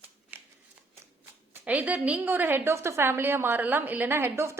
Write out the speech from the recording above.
either நீங்க ஒரு head of the ஃபேமிலியா மாறலாம், இல்லைன்னா ஹெட் ஆஃப்